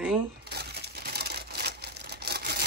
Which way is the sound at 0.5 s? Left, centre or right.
Right.